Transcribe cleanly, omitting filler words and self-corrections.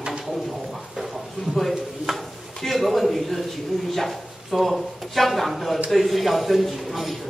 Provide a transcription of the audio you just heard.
公投法，是不是会有影响？第二个问题是，请问一下，说香港的这次要争取他们的。